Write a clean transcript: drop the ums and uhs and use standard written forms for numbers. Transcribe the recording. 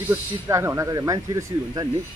Seat राख्नु भन्दाखेरि मान्छेको सिट हुन्छ नि।